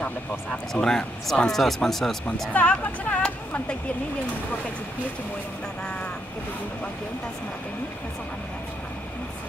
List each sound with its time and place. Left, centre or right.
0.0 s speech: centre
2.5 s speech: left